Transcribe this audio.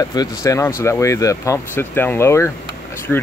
For it to stand on so that way the pump sits down lower. I screwed